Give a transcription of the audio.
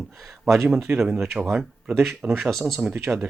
माजी मंत्री रवींद्र चव्हाण, प्रदेश अनुशासन समितीचे अध्यक्ष.